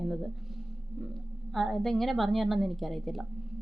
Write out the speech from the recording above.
അതെങ്ങനെ പറഞ്ഞു തരണമെന്ന് എനിക്കറിയത്തില്ല.